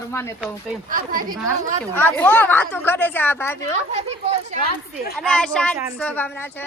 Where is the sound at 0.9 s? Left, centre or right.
Right.